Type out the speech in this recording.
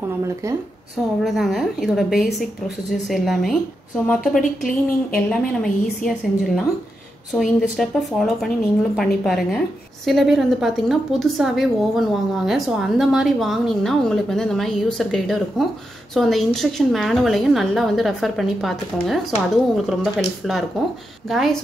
நம்மளுக்கு. ஸோ அவ்வளோதாங்க இதோட பேசிக் ப்ரொசீஜர்ஸ் எல்லாமே. ஸோ மற்றபடி க்ளீனிங் எல்லாமே நம்ம ஈஸியாக செஞ்சிடலாம். ஸோ இந்த ஸ்டெப்பை ஃபாலோ பண்ணி நீங்களும் பண்ணி பாருங்கள். சில பேர் வந்து பார்த்திங்கன்னா புதுசாகவே ஓவன் வாங்குவாங்க. ஸோ அந்த மாதிரி வாங்கினீங்கன்னா உங்களுக்கு வந்து இந்த மாதிரி யூசர் கைடும் இருக்கும். ஸோ அந்த இன்ஸ்ட்ரக்ஷன் மேனுவலையும் நல்லா வந்து ரெஃபர் பண்ணி பார்த்துக்கோங்க. ஸோ அதுவும் உங்களுக்கு ரொம்ப ஹெல்ப்ஃபுல்லாக இருக்கும் காய்ஸ்.